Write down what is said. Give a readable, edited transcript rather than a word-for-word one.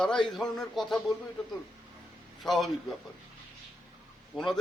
তারা এই ধরনের কথা বলবে, এটা তো স্বাভাবিক ব্যাপার। ওনাদের।